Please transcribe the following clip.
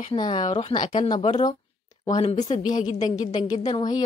إحنا رحنا أكلنا بره، وهننبسط بيها جدا جدا جدا. وهي.